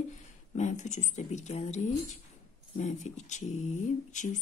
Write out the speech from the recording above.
Mənfi 3 üstə 1 gəlirik. Mənfi 2, 2.